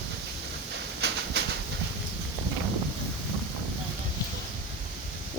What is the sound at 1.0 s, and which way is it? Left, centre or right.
Bird, right.